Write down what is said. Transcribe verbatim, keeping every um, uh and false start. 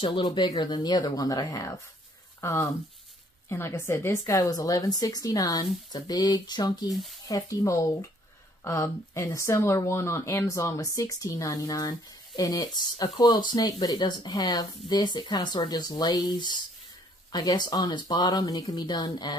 A little bigger than the other one that I have. Um, and like I said, this guy was eleven sixty-nine. It's a big, chunky, hefty mold. Um, and a similar one on Amazon was sixteen ninety-nine. And it's a coiled snake, but it doesn't have this. It kind of sort of just lays, I guess, on its bottom, and it can be done as